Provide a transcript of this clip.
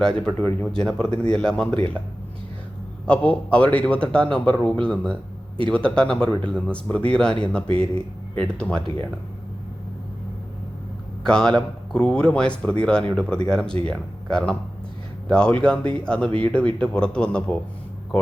പരാജയപ്പെട്ടു കഴിഞ്ഞു, ജനപ്രതിനിധിയല്ല, മന്ത്രിയല്ല. അപ്പോൾ അവരുടെ 28-ാം നമ്പർ റൂമിൽ നിന്ന്, 28-ാം നമ്പർ വീട്ടിൽ നിന്ന് സ്മൃതി ഇറാനി എന്ന പേര് എടുത്തു മാറ്റുകയാണ്. കാലം ക്രൂരമായ സ്മൃതി ഇറാനിയുടെ പ്രതികാരം ചെയ്യുകയാണ്. കാരണം രാഹുൽ ഗാന്ധി അന്ന് വീട് വിട്ട് പുറത്തു വന്നപ്പോൾ.